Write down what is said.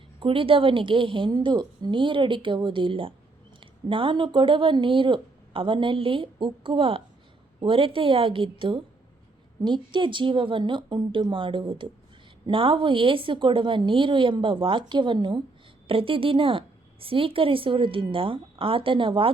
ಕುಡಿದವನಿಗೆ ಎಂದೂ ನೀರಡಿಕೆಯಾಗುವುದಿಲ್ಲ. ನಾನು ಕೊಡುವ ನೀರು ಅವನಲ್ಲಿ ಉಕ್ಕುವ ಒರತೆಯಾಗಿದ್ದು ನಿತ್ಯಜೀವವನ್ನು ಉಂಟುಮಾಡುವುದು. ನಾವು ಯೇಸು ಕೊಡುವ ನೀರು ಎಂಬ ವಾಕ್ಯವನ್ನು ಪ್ರತಿದಿನ ಸ್ವೀಕರಿಸುವುದರಿಂದ ಆತನ.